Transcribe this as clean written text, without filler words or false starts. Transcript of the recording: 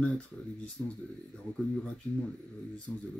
Il a reconnu rapidement l'existence de